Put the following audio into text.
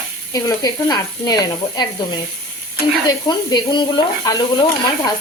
এগুলোকে একটু নেড়ে নেবো 1-2 মিনিট। কিন্তু দেখুন বেগুনগুলো আলুগুলো আমার।